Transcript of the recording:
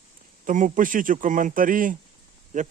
Тому пишіть у коментарі,